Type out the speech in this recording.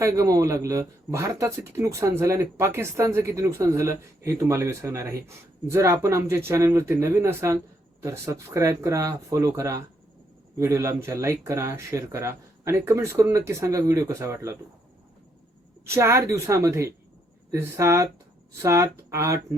काय गमावं लागलं, भारताचं किती नुकसान झालं आणि पाकिस्तानचं किती नुकसान झालं हे तुम्हाला मी सांगणार आहे. जर आपण आमच्या चॅनलवरती नवीन असाल तर सबस्क्राईब करा, फॉलो करा, व्हिडिओला आमच्या लाईक करा, शेअर करा आणि कमेंट्स करून नक्की सांगा व्हिडिओ कसा वाटला तो. 4 दिवसामध्ये 7, 7, 8.